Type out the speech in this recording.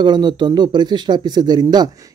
ತಂದು ಪ್ರತಿಷ್ಠಾಪಿಸಿದ್ದರಿಂದ.